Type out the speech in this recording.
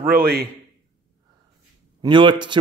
Really, when you look to